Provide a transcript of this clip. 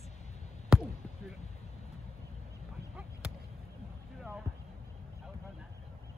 Get out. I would run that.